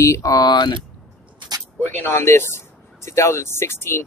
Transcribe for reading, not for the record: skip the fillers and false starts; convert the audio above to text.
On working on this 2016.